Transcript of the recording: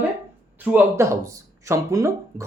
Through out the house, সম্পূর্ণ।